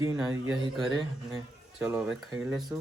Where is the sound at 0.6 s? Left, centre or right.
Centre.